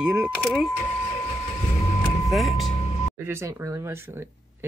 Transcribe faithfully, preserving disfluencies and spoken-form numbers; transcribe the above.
Like that. There just ain't really much really.